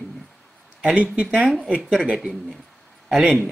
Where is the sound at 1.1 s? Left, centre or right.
Centre.